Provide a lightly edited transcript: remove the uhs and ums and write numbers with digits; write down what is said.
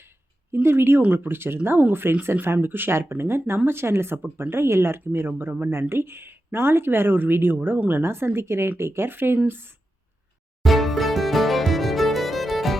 இந்த வீடியோ உங்களுக்கு பிடிச்சிருந்தா உங்கள் ஃப்ரெண்ட்ஸ் அண்ட் ஃபேமிலிக்கும் ஷேர் பண்ணுங்கள். நம்ம சேனலை சப்போர்ட் பண்ணுற எல்லாருக்குமே ரொம்ப ரொம்ப நன்றி. நாளைக்கு வேறு ஒரு வீடியோவோட உங்களை நான் சந்திக்கிறேன். Take care friends.